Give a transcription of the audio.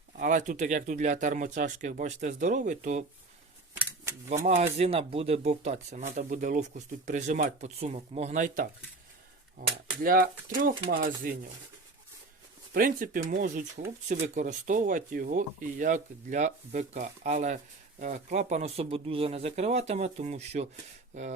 Але тут, як тут для термочашки, бачите, здоровий, то два магазина буде бовтатися. Треба буде ловко тут прижимати подсумок, можна і так. Для трьох магазинів, в принципі, можуть хлопці використовувати його і як для БК. Але клапан особо дуже не закриватиме, тому що